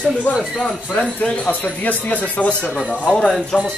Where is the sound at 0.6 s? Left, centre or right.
Centre.